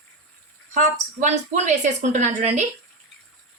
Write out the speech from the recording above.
1 spoon వేసేసుకుంటున్నాను చూడండి.